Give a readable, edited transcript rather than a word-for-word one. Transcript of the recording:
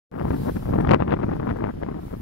(no speech)